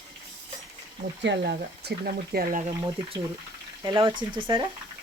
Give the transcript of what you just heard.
ముత్యాల్లాగా, చిన్న ముత్యాల్లాగా మోతిచూరు ఎలా వచ్చింది చూసారా?